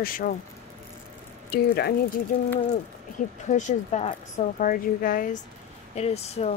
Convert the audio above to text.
Hershel. Dude, I need you to move. He pushes back so hard, you guys. It is so